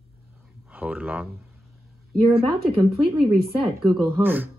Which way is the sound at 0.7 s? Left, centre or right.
Right.